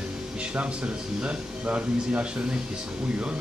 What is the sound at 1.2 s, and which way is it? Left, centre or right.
Speech, right.